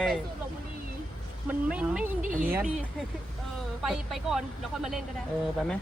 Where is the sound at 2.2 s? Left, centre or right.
Right.